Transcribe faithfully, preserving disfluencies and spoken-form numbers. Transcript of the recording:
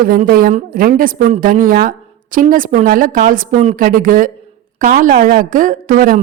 வெந்தயம், ரெண்டு ஸ்பூன் தனியா, சின்ன ஸ்பூனால் கால் ஸ்பூன் கடுகு, கால் அழாக்கு துவரம்.